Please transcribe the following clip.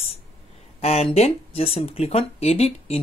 And then just simply click on edit.